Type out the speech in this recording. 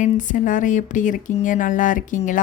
Friends எல்லோரும் எப்படி இருக்கீங்க? நல்லா இருக்கீங்களா?